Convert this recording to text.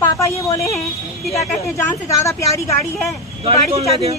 पापा ये बोले हैं कि क्या कहते हैं, जान से ज्यादा प्यारी गाड़ी है, तो गाड़ी की चाबी।